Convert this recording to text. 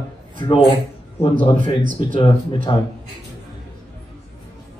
Flo unseren Fans bitte mitteilen.